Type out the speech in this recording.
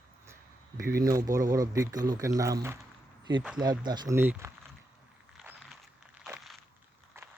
বিভিন্ন বড় বড় বিজ্ঞ লোকের নাম, হিটলার দার্শনিক।